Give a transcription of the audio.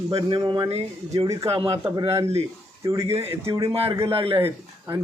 भरणे मामाने जेवढी कामं आतापर्यंत आणली तेवढी तेवढी मार्ग लागले आहेत आणि.